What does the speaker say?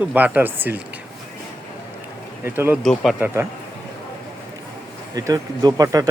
Butter silk, এটা হলো দোপাট্টাটা, এটার দোপাট্টাটা।